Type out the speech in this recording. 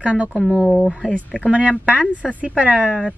Buscando como, como eran pants así para.